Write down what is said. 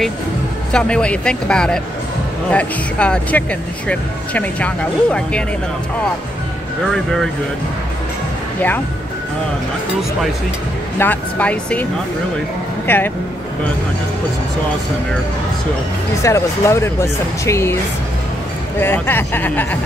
Tell me what you think about it. Oh. That chicken shrimp chimichanga. Ooh, I can't even talk. Very, very good. Yeah? Not real spicy. Not spicy? Not really. Okay. But I just put some sauce in there. So you said it was loaded with some cheese. Lots of cheese.